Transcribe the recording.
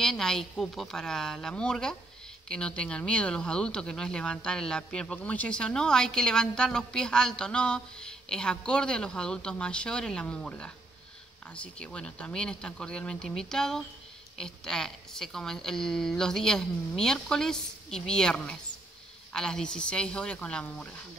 Hay cupo para la murga, que no tengan miedo los adultos, que no es levantar la pierna, porque muchos dicen, no, hay que levantar los pies altos, no, es acorde a los adultos mayores la murga. Así que bueno, también están cordialmente invitados. Los días miércoles y viernes a las 16 horas con la murga.